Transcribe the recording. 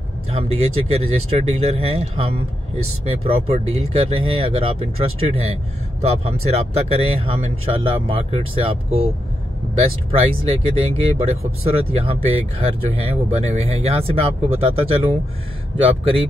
हम DHA के registered dealer हैं, हम इसमें प्रॉपर डील कर रहे हैं। अगर आप इंटरेस्टेड हैं तो आप हमसे राब्ता करें, हम इंशाल्लाह मार्केट से आपको बेस्ट प्राइस लेके देंगे। बड़े खूबसूरत यहाँ पे घर जो हैं वो बने हुए हैं। यहाँ से मैं आपको बताता चलूँ, जो आप करीब।